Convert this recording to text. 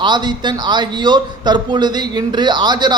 ஆதித்தன் ஆகியோர் தற்பொழுது இன்று.